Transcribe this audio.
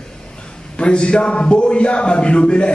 Président, boya babilobela.